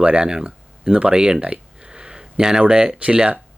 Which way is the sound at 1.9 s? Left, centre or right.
Centre.